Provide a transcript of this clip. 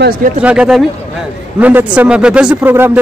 እስኪ የጥሩ አጋጣሚ ምን እንደተሰማ በዚህ ፕሮግራም።